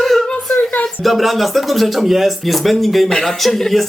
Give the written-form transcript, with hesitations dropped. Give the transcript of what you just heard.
Dobra, następną rzeczą jest niezbędnik gamera, czyli jest